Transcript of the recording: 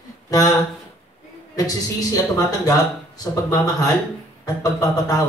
Na nagsisisi at tumatanggap sa pagmamahal at pagpapatawad.